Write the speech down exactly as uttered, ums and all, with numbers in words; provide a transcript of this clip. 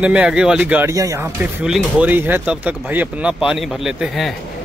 में आगे वाली गाड़ियां यहाँ पे फ्यूलिंग हो रही है, तब तक भाई अपना पानी भर लेते हैं।